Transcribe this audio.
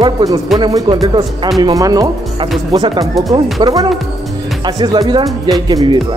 Pues nos pone muy contentos. A mi mamá no, a su esposa tampoco, pero bueno, así es la vida y hay que vivirla.